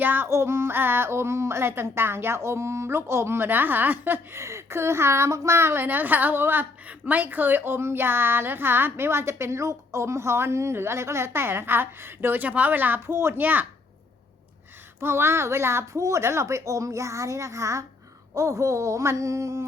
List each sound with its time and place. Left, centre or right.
0.0 s a sound: right
0.3 s speech: right
4.4 s a woman's voice: right
13.1 s speech: right
13.4 s a woman's voice: right
15.0 s speech: right